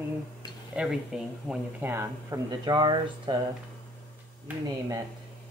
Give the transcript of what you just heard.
Everything when you can, from the jars to you name it.